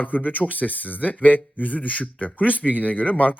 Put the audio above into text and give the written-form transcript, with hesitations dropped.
Rubio çok sessizdi ve yüzü düşüktü. Kulis bilgilerine göre Marco